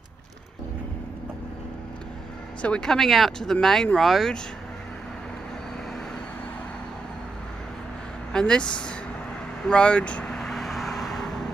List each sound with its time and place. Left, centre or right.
2.6 s speech: centre
8.3 s speech: centre
10.3 s vehicle: centre